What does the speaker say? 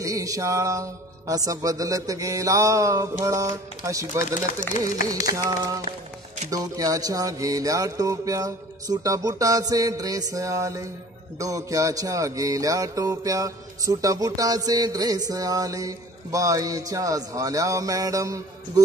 शाळा, असा बदलत गेला फळा, अशी बदलत गेली शाळा. डोक्याच्या गेल्या टोप्या, सुटाबुटाचे ड्रेस आले. डोक्याच्या गेल्या टोप्या, सुटाबुटाचे ड्रेस आले. बाईच्या झाल्या मॅडम.